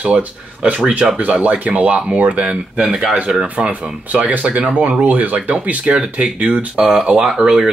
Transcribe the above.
So let's reach up because I like him a lot more than the guys that are in front of him. So I guess like the number one rule is like don't be scared to take dudes a lot earlier.